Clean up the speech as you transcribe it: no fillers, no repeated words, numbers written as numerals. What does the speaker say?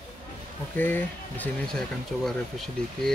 Oke, di sini saya akan coba review sedikit.